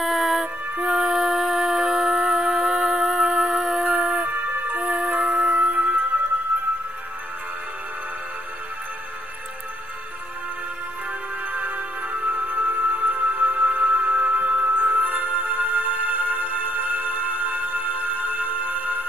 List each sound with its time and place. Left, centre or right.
0.0 s music: centre
3.8 s music: right
4.3 s music: right
4.9 s music: right
5.5 s music: right
11.1 s music: right